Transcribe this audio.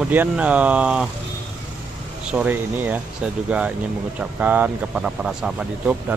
Kemudian sore ini ya, saya juga ingin mengucapkan kepada para sahabat YouTube dan